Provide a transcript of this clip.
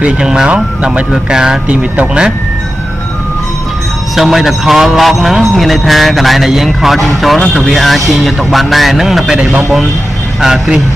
គ្រីសចឹងមកដើម្បីធ្វើការទាញវាទុកណា។ សូម្បីតែ call log ហ្នឹងមានន័យថាកន្លែងដែលយើង call ចេញចូលហ្នឹងក៏វាអាចទាញយកទុកបានដែរហ្នឹងនៅពេលដែលបងប្អូនគ្រីស។